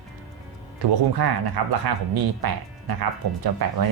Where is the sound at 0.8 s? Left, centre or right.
Right.